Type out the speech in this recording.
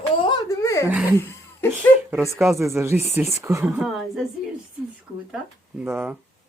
О, диви! Розказуй за жизнь сільську. Ага, за сільську, так? Да.